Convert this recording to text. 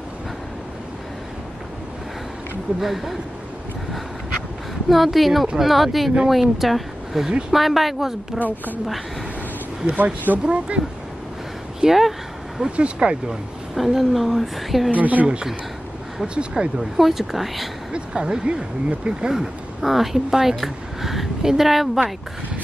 You could ride bike. Not in winter. Does this? My bike was broken, but... Your bike's still broken? Yeah. What's this guy doing? I don't know if here is broken. What's this guy doing? Which guy? This guy right here in the pink helmet. Ah, he bike. He drive bike.